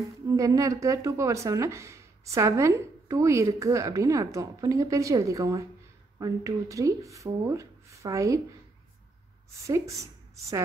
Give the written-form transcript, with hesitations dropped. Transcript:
இங்கே என்ன இருக்குது? 2 பவர் 7 7 2 இருக்குது அப்படின்னு அர்த்தம். அப்போ நீங்கள் பிரித்து எழுதிக்கோங்க. 1 2 3 4 5 6 7.